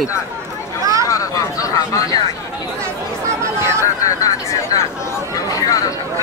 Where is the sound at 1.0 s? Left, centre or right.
Left.